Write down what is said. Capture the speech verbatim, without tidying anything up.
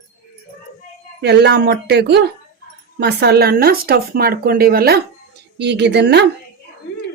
ಎಲ್ಲ ಮೊಟ್ಟೆಗೂ ಮಸಾಲನ ಸ್ಟಫ್ ಮಾಡ್ಕೊಂಡಿವಲ್ಲ, ಈಗ ಇದನ್ನು.